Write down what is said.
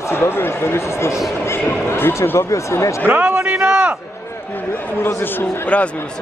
Si dobio da nisi slušao. Vičem, dobio si meč. Bravo, Nina! Ulaziš u razmenu.